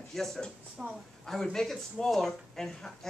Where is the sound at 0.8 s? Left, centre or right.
Right.